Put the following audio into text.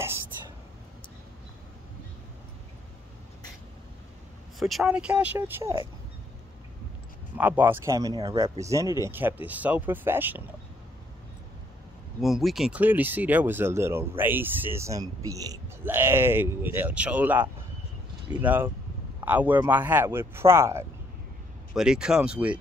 For trying to cash your check. My boss came in here and represented and kept it so professional. When we can clearly see there was a little racism being played with El Chola. You know, I wear my hat with pride, but it comes with